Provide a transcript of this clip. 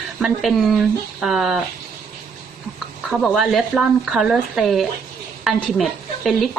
มันเป็นเขาบอกว่า Revlon Color Stay Ultimate เป็น